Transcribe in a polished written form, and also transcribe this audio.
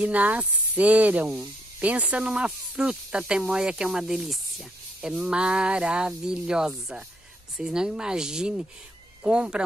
Nasceram. Pensa numa fruta atemoia que é uma delícia. É maravilhosa. Vocês não imaginem. Compra.